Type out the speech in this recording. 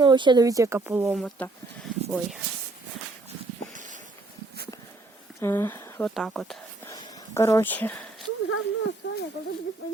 Ось дивіться, яка поломата. Ой. Вот так от. Короче. Тут говно, Соня, коли будеш.